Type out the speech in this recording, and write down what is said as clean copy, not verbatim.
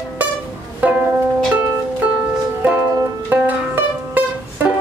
(no speech)